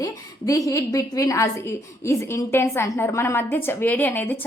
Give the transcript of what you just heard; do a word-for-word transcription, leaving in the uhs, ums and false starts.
The heat between us is intense అంటున్నారు. మన మధ్య చ- వేడి అనేది.